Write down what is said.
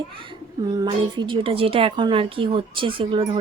মানে ভিডিওটা যেটা এখন আর কি হচ্ছে সেগুলো ধরে।